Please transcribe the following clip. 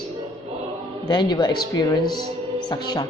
Then you will experience Sakshat.